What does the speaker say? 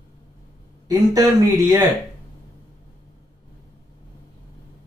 Intermediate.